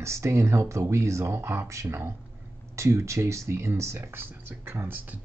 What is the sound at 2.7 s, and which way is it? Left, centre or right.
Speech, right.